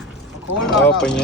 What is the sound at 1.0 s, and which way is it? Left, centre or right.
Speech, centre.